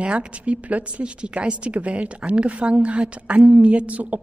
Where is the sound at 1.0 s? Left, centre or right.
Right.